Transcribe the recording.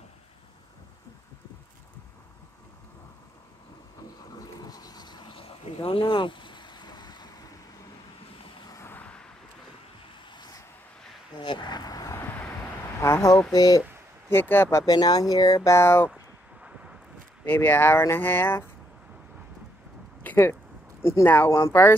I don't know. But I hope it pick up. I've been out here about maybe an hour and a half. Not one person.